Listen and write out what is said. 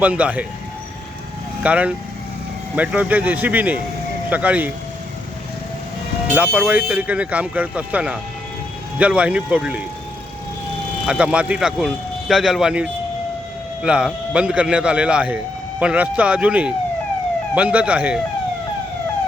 बंद आहे, कारण मेट्रोच्या JCBने सकाळी लापरवाही तरीकेने काम करत असताना जलवाहिनी फोडली. आता माती टाकून त्या जलवाहिनीला बंद करण्यात आलेला आहे, पण रस्ता अजूनही बंदच आहे.